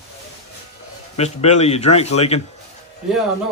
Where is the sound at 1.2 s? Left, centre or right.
Centre.